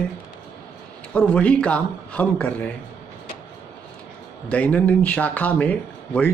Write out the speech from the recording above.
और वही काम हम कर रहे हैं। दैनंदिन शाखा में वही।